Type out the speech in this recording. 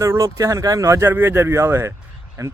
Vlog થયા ને કાયમનો 1000 2000 view આવે છે. એમ.